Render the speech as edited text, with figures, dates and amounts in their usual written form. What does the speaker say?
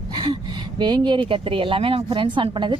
வேங்கேரி கத்திரி எல்லாமே நமக்கு ஃப்ரெண்ட்ஸ் அனுப்புனது.